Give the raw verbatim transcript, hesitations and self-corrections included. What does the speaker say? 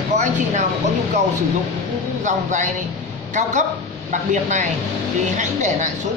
Có anh chị nào mà có nhu cầu sử dụng những dòng giày này cao cấp đặc biệt này thì hãy để lại số.